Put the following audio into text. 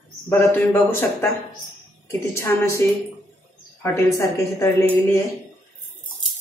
बघा, तुम्ही बघू शकता किती छान अशी हॉटेलसारखी अशी तळली गेली आहे.